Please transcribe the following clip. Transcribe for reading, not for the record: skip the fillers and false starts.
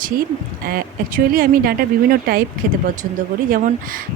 Actually আমি ডাঁটা বিভিন্ন টাইপ খেতে পছন্দ করি, যেমন।